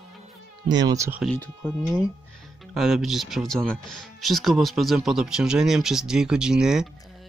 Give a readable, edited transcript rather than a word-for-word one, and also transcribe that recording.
Nie wiem, o co chodzi dokładniej, ale będzie sprawdzone. Wszystko było sprawdzone pod obciążeniem przez 2 godziny.